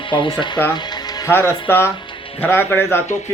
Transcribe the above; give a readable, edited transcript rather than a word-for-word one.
पाहू शकता, हा रस्ता घराकडे जातो की.